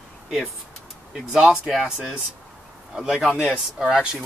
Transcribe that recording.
If exhaust gases, like on this, are actually